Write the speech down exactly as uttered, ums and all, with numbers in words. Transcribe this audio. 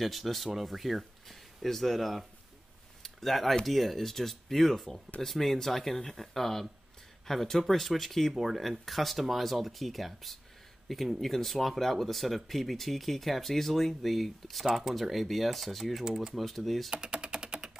Ditch this one over here, is that uh, that idea is just beautiful. This means I can uh, have a Topre Switch keyboard and customize all the keycaps. You can you can swap it out with a set of P B T keycaps easily. The stock ones are A B S, as usual with most of these.